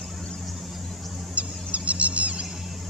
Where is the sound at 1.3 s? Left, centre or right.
Right.